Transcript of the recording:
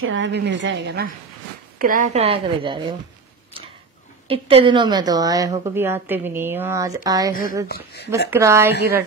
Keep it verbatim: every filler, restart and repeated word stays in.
किराया भी मिल जाएगा ना, किराया किराया करे जा रहे हो। इतने दिनों में तो आए हो, कभी आते भी नहीं हो, आज आए हो तो बस किराए की रट।